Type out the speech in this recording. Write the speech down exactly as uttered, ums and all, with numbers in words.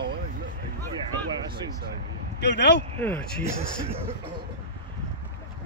Go now. Oh, Jesus.